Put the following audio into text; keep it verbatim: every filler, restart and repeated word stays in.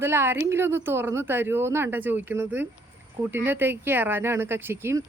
ആരെങ്കിലും ഒന്ന് തുറന്ന് തരുമോ എന്നാണ്ടാ ചോദിക്കണത്. കൂട്ടിന്റെ അകത്തേക്ക് കയറാനാണ് കക്ഷിക്ക്.